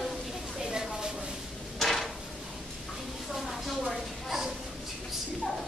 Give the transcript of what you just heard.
You can stay there probably. Thank you so much. No worries. Do you see that?